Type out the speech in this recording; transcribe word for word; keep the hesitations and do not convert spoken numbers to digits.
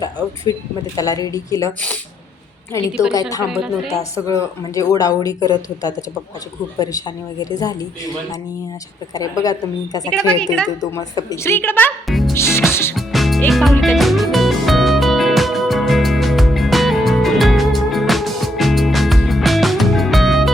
आउटफिटमध्ये त्याला रेडी केलं आणि तो काय थांबत नव्हता, सगळं म्हणजे ओढाओढी करत होता. त्याच्या पप्पाची खूप परेशानी वगैरे झाली. आणि अशा प्रकारे बघा तुम्ही कसा खेळतोय तो तो मस्तपैकी. श्री, इकडे बघ. एक बाहुली त्याची.